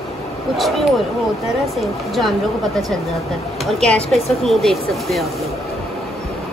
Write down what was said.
कुछ भी होता है ना, से जानवरों को पता चल जाता है। और कैश का इस वक्त मुँह देख सकते हैं आप लोग।